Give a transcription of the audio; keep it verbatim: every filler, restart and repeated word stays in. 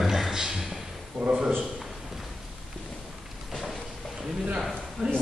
Υπογραφές. Δήμητρα.